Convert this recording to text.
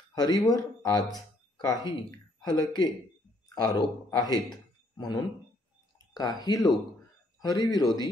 हरीवर आज काही हलके आरोप आहेत म्हणून काही लोक हरीविरोधी.